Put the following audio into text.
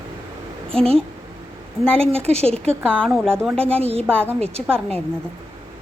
ഇനി എന്നാലും നിങ്ങൾക്ക് ശരിക്കും കാണുള്ളൂ, അതുകൊണ്ടാണ് ഞാൻ ഈ ഭാഗം വെച്ച് പറഞ്ഞു തരുന്നത്.